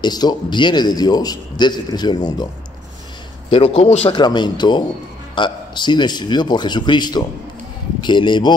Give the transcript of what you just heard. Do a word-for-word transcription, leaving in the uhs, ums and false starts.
Esto viene de Dios desde el principio del mundo. Pero como sacramento ha sido instituido por Jesucristo, que elevó.